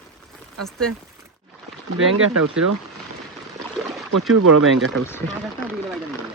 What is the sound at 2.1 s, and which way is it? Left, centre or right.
Speech, right.